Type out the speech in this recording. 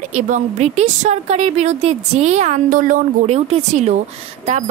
এবং ব্রিটিশ সরকারের বিরুদ্ধে যে আন্দোলন গড়ে উঠেছিল তা।